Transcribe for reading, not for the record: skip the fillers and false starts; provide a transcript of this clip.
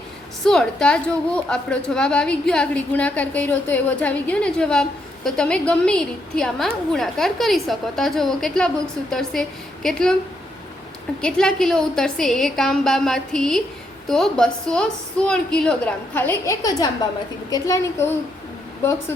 16. તો આ જોવો, આપણો જવાબ આવી ગયો. આગળ ગુણાકાર કર્યો તો એવો જ આવી ગયો ને જવાબ. તો તમે ગમે એ રીતથી આમાં ગુણાકાર કરી શકો. તો આ જોવો, કેટલા બોક્સ ઉતરશે, કેટલા કિલો ઉતરશે એક આંબામાંથી? તો 216 કિલોગ્રામ, ખાલી એક જ આંબામાંથી. કેટલાની બોક્સ?